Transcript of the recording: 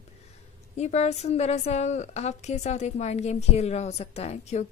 ये पर्सन दरअसल आपके साथ एक माइंड गेम खेल रहा हो सकता है, क्योंकि।